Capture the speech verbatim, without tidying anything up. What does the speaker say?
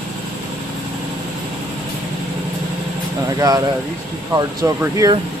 And I got uh, these two carts over here.